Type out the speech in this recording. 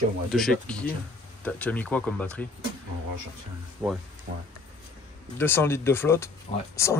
De chez qui? Tu as mis quoi comme batterie? Ouais. 200 litres de flotte. Ouais. 100.